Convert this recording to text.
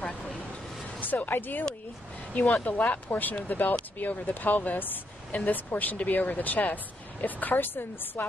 Correctly. So ideally, you want the lap portion of the belt to be over the pelvis and this portion to be over the chest. If Carson slapped